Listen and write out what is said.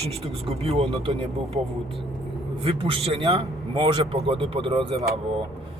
Sztuk zgubiło, no to nie był powód wypuszczenia. Może pogody po drodze, albo.